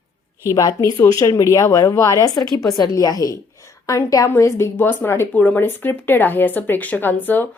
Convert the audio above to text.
ही बातमी सोशल मीडियावर वाऱ्यासारखी पसरली आहे आणि त्यामुळेच बिग बॉस मराठी पूर्णपणे स्क्रिप्टेड आहे असं प्रेक्षकांचं.